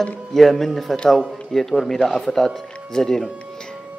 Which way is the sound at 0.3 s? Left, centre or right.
Centre.